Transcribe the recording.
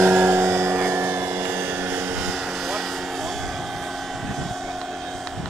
I bought it from a long ago.